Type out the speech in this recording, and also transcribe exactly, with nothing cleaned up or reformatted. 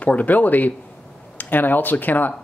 Portability, and I also cannot